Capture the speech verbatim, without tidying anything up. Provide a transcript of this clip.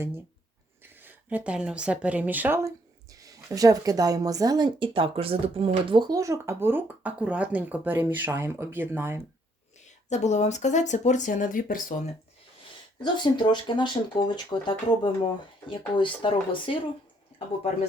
Ретельно все перемішали. Вже вкидаємо зелень і також за допомогою двох ложок або рук акуратненько перемішаємо, об'єднаємо. Забула вам сказати, це порція на дві персони. Зовсім трошки на шинковочку так робимо якогось старого сиру або пармезану.